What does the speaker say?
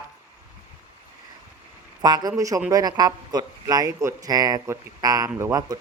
ฝากท่านผู้ชมด้วยนะครับ กดไลค์กดแชร์ กดติดตามหรือว่ากด